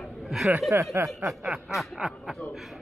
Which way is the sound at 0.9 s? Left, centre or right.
Right.